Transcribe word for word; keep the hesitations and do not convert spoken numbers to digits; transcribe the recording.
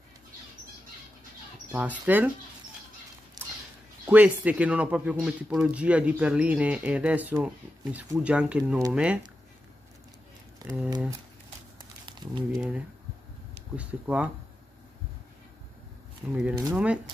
Pastel. Queste che non ho proprio come tipologia di perline e adesso mi sfugge anche il nome, eh, non mi viene, queste qua, non mi viene il nome.